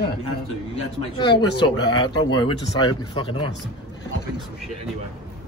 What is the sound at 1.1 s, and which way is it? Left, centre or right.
Speech, centre.